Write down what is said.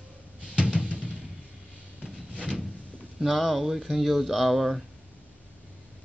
Now we can use our.